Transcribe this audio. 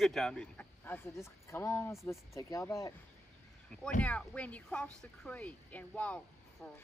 Good time, didn't you? I said, just come on, let's take y'all back. Well, now, when you cross the creek and walk for